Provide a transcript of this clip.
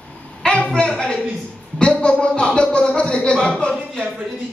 Un frère à l'église. Ndeko na kati na eglise. Pardon, j'ai dit un frère, j'ai dit.